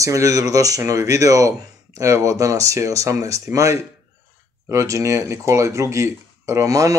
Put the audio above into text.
Svima ljudi, dobrodošli u novi video. Evo, danas je 18. maj, rođen je Nikolaj II. Romanov.